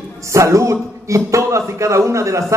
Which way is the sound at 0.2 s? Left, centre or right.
Right.